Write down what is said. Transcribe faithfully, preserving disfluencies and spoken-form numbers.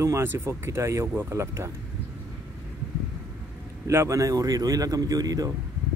Ɗuma si fokkita yewgo ka laptan laaɓanay on reedu on hilan kam jooɗi ɗo.